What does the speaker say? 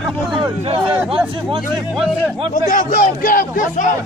One sip, one sip, one sip, one. Okay, okay, okay, okay, sir.